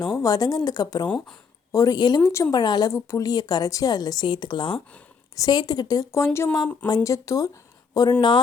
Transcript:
வதங்கினதுக்கப்புறம் ஒரு எலுமிச்சம்பழம் அளவு புளியை கரைச்சி அதில் சேர்த்துக்கலாம். சேர்த்துக்கிட்டு கொஞ்சமாக மஞ்சத்தூள், ஒரு